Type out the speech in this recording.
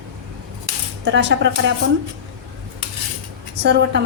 तर अशा प्रकारे आपण सर्व.